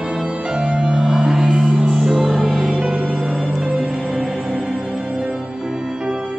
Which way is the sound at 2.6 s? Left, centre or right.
Centre.